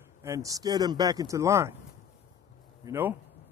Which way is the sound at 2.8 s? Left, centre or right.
Centre.